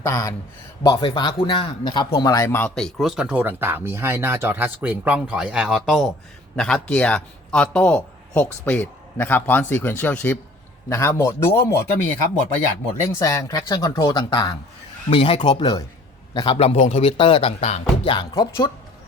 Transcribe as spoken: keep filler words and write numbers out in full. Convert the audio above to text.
ตาลเบาะไฟฟ้าคู่หน้านะครับพวงมาลัย multi cruise control ต่างๆ มีให้หน้าจอ touch screen กล้องถอยแอร์ออโต้นะครับเกียร์ออโต้หก speed นะครับพร้อม sequential shift นะฮะโหมด Dual Mode ก็มีครับ โหมดประหยัด โหมดเร่งแซง traction control ต่างๆ มีให้ครบเลยนะครับลำโพง tweeter ต่างๆ ทุกอย่างครบชุด